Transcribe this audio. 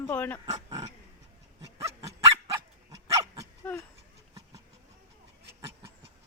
പോണം.